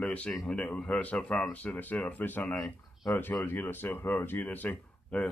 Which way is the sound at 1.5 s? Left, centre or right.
Left.